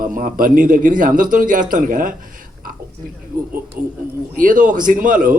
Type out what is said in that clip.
మా బన్నీ దగ్గర నుంచి అందరితోనూ చేస్తానుగా. ఏదో ఒక సినిమాలో.